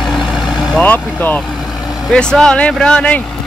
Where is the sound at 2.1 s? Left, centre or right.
Centre.